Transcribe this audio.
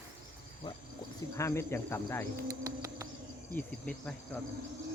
ว่า15 เมตรยังต่ำได้อยู่20 เมตรไหมยอดมัน